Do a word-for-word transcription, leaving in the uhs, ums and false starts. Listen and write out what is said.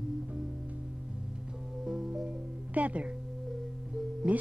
Feather.